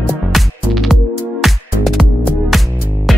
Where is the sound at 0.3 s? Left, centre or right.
Centre.